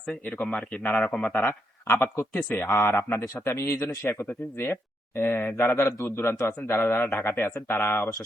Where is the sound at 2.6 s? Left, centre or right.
Left.